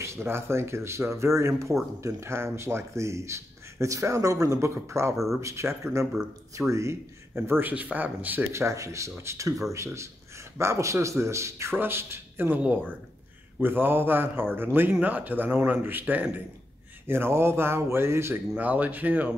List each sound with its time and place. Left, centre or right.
0.0 s speech: right
5.1 s speech: centre
5.4 s a man's voice: right
8.5 s speech: right
13.6 s a man's voice: right
18.6 s a man's voice: centre